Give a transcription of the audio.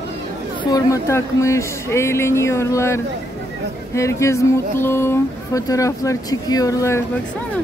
Forma takmış, eğleniyorlar. Herkes mutlu. Fotoğraflar çekiyorlar. Baksana.